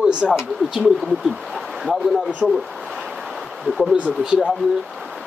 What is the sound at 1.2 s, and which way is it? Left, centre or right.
Speech, centre.